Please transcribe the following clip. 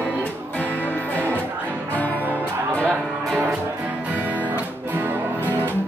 (no speech)